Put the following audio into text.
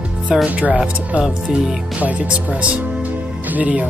Third draft of the Bike Express video.